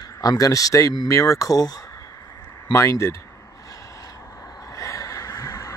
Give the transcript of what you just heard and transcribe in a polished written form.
I'm going to stay miracle minded.